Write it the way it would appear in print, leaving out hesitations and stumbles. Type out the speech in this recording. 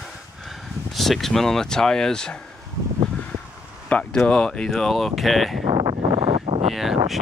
6mm on the tyres. Back door is all okay. Yeah,